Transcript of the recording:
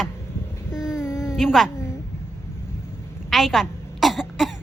ยิ้มก่อน ไอก่อน